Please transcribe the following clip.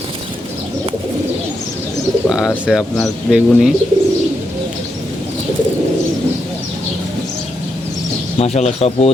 পা আছে আপনার বেগুনি। মাশাআল্লাহ সব।